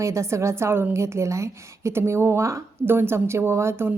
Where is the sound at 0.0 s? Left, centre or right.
Right.